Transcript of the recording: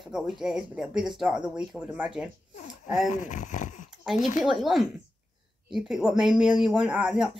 I forgot which day it is, but it'll be the start of the week, I would imagine. And you pick what you want. You pick what main meal you want out of the options.